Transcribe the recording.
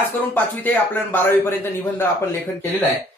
खास करून पाचवी ते आपल्या 12वी पर्यंत निबंध आपण लेखन केलेलं आहे.